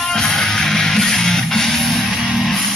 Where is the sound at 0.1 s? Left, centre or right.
Centre.